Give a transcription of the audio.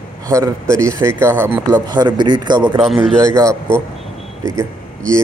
हर तरीक़े का, मतलब हर ब्रीड का बकरा मिल जाएगा आपको, ठीक है। ये।